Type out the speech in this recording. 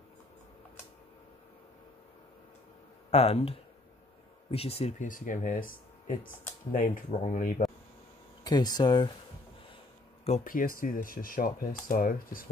And we should see the PS2 game here. It's named wrongly, but okay, so your PS2, this just show up here, so just